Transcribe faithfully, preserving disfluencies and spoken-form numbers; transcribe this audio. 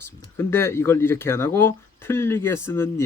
근데 이걸 이렇게 안 하고 틀리게 쓰는.